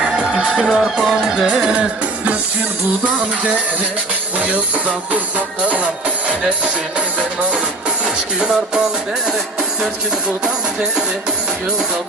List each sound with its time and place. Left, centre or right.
0.0 s music: centre
1.5 s music: right
4.4 s music: right
8.0 s music: right